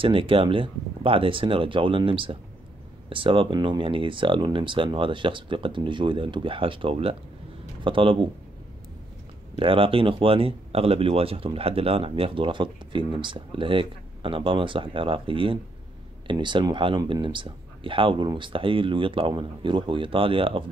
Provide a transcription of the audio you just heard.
سنة كاملة، وبعد هاي السنة رجعوا للنمسا. السبب انهم يعني سألوا النمسا انه هذا الشخص بده يقدم لجوء إذا أنتم بحاجته أو لا، فطلبوه. العراقيين اخواني أغلب اللي واجهتهم لحد الآن عم ياخذوا رفض في النمسا، لهيك أنا بنصح العراقيين انه يسلموا حالهم بالنمسا، يحاولوا المستحيل ويطلعوا منها، يروحوا إيطاليا أفضل.